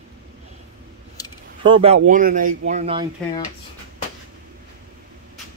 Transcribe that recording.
For about 1 and 8, 1 and 9 tenths.